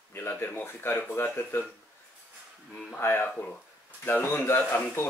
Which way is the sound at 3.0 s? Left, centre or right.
Left.